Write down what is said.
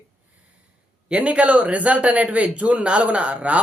ఎన్నికలు రిజల్ట్ అనేటివి జూన్ 4న.